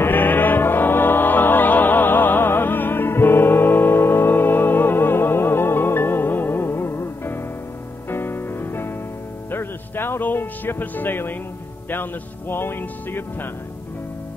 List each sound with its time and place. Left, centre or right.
0.0 s music: left
11.9 s a man's voice: left